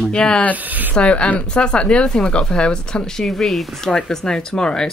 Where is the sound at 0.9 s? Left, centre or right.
Left; by 3.7 s centre.